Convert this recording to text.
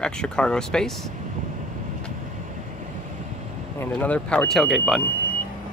Extra cargo space. And another power tailgate button.